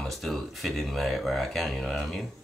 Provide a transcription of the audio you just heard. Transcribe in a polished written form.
I'ma still fit in where I can, you know what I mean?